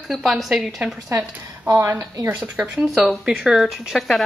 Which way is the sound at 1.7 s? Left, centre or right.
Right.